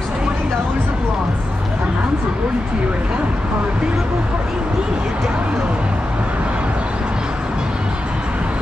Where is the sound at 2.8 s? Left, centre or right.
Right.